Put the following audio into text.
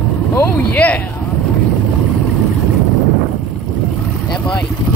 Oh yeah! That bike.